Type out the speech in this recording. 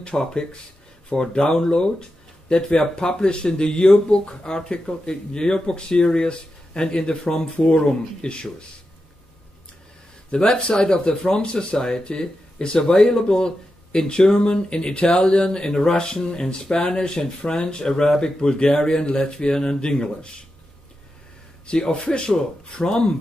Topics for download that were published in the yearbook article, yearbook series, and in the Fromm Forum issues. The website of the Fromm Society is available in German, in Italian, in Russian, in Spanish, in French, Arabic, Bulgarian, Latvian, and English. The official Fromm